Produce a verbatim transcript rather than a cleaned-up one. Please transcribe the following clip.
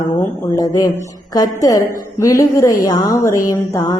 உள்ளது. கர்த்தர் விழுகிற யாவரையும் தாங்கி.